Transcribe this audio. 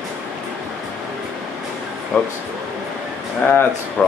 Oops. That's probably.